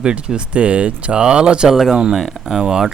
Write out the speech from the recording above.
పెట్టి చూస్తే చాలా చల్లగా ఉన్నాయి ఆ వాటర్.